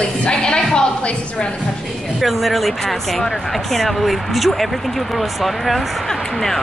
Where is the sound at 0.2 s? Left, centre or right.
Left.